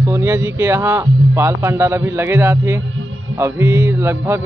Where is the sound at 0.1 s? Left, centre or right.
Centre.